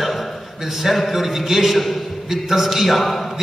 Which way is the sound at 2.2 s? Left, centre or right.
Centre.